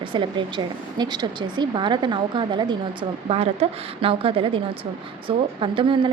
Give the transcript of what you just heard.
Celebrate చేయడం. Next వచ్చేసి భారత నౌకాదళ దినోత్సవం. భారత నౌకాదళ దినోత్సవం. సో 1900.